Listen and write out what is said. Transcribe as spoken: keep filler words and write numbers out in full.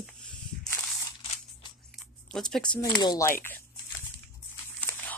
Let's pick something you'll like.